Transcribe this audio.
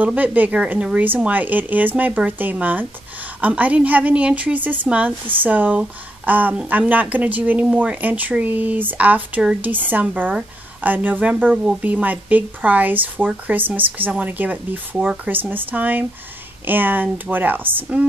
Little bit bigger, and the reason why, it is my birthday month. I didn't have any entries this month, so I'm not going to do any more entries after December. November will be my big prize for Christmas because I want to give it before Christmas time. And what else?